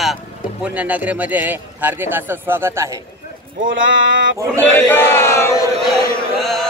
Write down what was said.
पुण्यनगरीमध्ये हार्दिक असं स्वागत आहे. बोला.